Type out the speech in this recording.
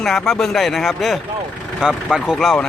นะครับมาเบิ่งได้นะครับเด้อ ครับบ้านโคกเล่านะ